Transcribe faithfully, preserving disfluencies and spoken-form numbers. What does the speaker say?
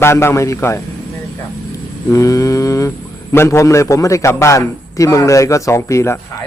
บ้านบ้างไหมพี่ก้อย ไม่ได้กลับ อืมเหมือนผมเลยผมไม่ได้กลับบ้านที่เมืองเลยก็สองปีละ ขาย